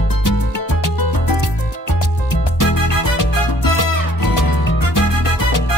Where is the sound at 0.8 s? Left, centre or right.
Left.